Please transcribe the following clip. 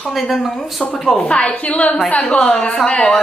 Quando ainda não lançou Pokémon. Vai que lança agora, né?